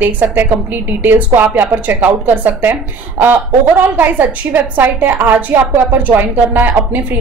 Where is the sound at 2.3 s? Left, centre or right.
Right.